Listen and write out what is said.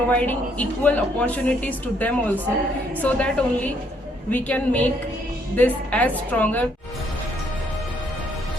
Providing equal opportunities to them also, so that only we can make this as stronger.